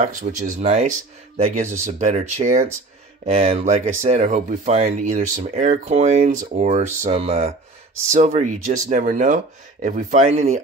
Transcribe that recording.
Which is nice. That gives us a better chance. And like I said, I hope we find either some air coins or some silver. You just never know. If we find any